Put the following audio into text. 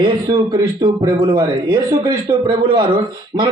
యేసుక్రీస్తు ప్రభుల వారే. యేసుక్రీస్తు ప్రభుల వారు మన.